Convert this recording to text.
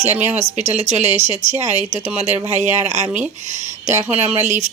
ইসলামিয়া হসপিটালে চলে এসেছি। আর এই তো তোমাদের ভাইয়া আর আমি। তো এখন আমরা লিফট।